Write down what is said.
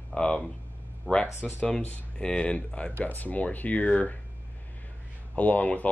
rack systems, and I've got some more here along with